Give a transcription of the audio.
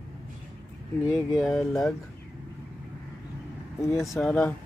ये गया है लेग, ये सारा।